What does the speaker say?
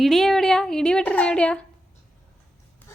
ഇടി എവിടെയാ? ഇടി വെട്ടണ എവിടെയാ?